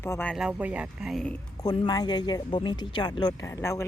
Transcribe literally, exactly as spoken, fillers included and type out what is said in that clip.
เพราะว่าเราบ่อยากให้คนมาเยอะๆบ่มีที่จอดรถอะเราก็